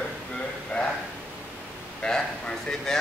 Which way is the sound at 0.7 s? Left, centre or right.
Left.